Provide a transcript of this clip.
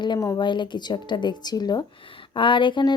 মোবাইলে কিছু একটা দেখছিল। আর এখানে।